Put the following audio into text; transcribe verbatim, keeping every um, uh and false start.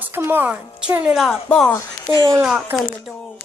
Come on, turn it up, on. Then knock on the door.